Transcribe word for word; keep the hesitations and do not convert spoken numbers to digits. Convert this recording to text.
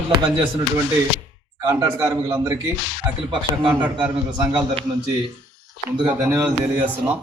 లో పనిచేస్తున్నటువంటి కాంట్రాక్ట్ కార్మికులందరికీ అఖిలపక్ష కాంట్రాక్ట్ కార్మికుల సంఘాల తరపు నుంచి ముందుగా ధన్యవాదాలు తెలియజేస్తున్నాం.